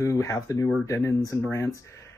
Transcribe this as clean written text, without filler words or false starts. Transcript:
Who have the newer Denons and Marantz.